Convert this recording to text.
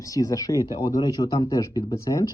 Всі зашиєте. О, до речі, там теж під БЦН.